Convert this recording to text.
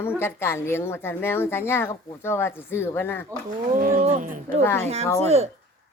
มึงจัดการเลี้ยงว่าซั่นแม่มึงสัญญากับกูซะว่าสิซื้อพะนะ โอ้ลูกนี่ห้ามซื้อ